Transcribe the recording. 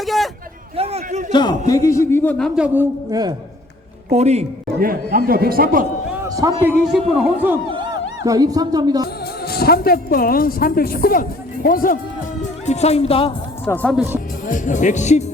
자, 122번 남자부, 예, 볼링, 예, 남자 103번, 320번 혼성. 자, 입상자입니다. 300번, 319번 혼성 입상입니다. 자, 310, 110.